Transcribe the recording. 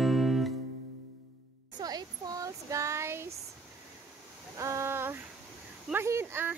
So, 8 Falls, guys.